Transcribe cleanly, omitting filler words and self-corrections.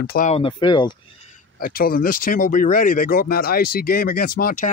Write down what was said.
Plowing the field. I told them this team will be ready. They go up in that icy game against Montana.